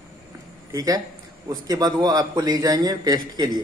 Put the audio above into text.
ठीक है। उसके बाद वो आपको ले जाएंगे टेस्ट के लिए।